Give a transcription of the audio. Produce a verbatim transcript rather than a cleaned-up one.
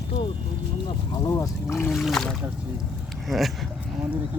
তো আমরা ভালো আছি অন্য অন্য এলাকার চেয়ে। আমাদের এখানে।